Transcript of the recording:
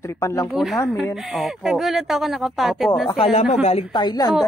Tripan lang po namin. Opo. Nagulat ako, nakapatid na si Opo, akala mo galing Thailand.